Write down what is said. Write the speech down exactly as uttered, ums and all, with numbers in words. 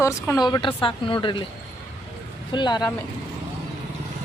ತೋರಿಸ್ಕೊಂಡು ಹೋಗ್ಬಿಟ್ರೆ ಸಾಕು ನೋಡ್ರಿ ಇಲ್ಲಿ, ಫುಲ್ ಆರಾಮೆ.